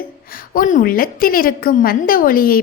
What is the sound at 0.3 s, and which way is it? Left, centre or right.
A woman's voice, left.